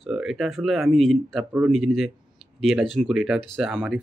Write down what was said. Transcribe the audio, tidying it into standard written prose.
তো এটা আসলে আমি নিজে তারপরেও নিজে নিজে রিয়েলাইজেশন করি, এটা হচ্ছে আমারই।